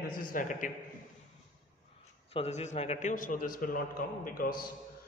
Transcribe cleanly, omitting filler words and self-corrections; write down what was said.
This is negative. So this is negative, so this will not come because